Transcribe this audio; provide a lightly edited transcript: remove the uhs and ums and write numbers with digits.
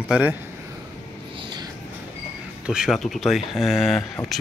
To światło tutaj oczywiście.